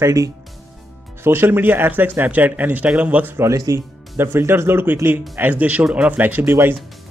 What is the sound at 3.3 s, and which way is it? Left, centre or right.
Speech, right.